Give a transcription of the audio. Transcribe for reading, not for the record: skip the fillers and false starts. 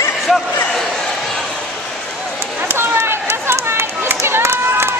That's all right. That's all right. Just get up.